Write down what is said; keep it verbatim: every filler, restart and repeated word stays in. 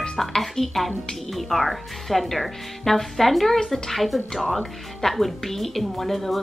Spelled F E N D E R, Fender. Now Fender is the type of dog that would be in one of those